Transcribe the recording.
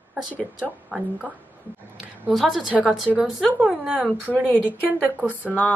하시겠죠? 아닌가? 사실 제가 지금 쓰고 있는 블리 리켄데코스나